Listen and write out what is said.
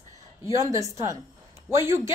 You understand? When you get